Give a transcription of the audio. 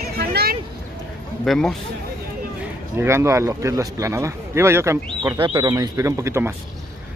Vemos llegando a lo que es la explanada. Iba yo a cortar, pero me inspiré un poquito más.